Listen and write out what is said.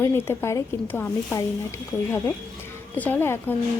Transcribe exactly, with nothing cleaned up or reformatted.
নিতে পারে, কিন্তু আমি পারি না ঠিক ওইভাবে। তো চলো এখন।